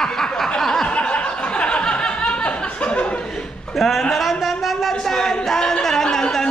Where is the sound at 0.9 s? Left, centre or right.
Left.